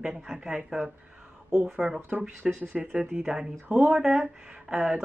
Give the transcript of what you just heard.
Ben ik gaan kijken of er nog tropjes tussen zitten die daar niet hoorden.